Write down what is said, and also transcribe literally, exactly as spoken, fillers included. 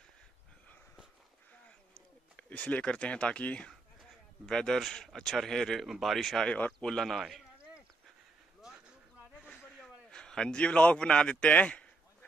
इसलिए करते हैं ताकि वेदर अच्छा रहे, बारिश आए और ओला ना आए। हाँ जी, व्लॉग बना देते हैं।